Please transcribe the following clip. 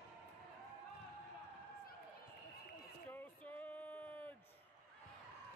Let's go, Surge!